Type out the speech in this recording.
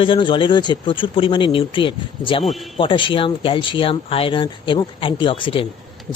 ভেজানো জলে রয়েছে প্রচুর পরিমাণে নিউট্রিয়েন্ট, যেমন potassium, calcium, iron এবং অ্যান্টিঅক্সিডেন্ট।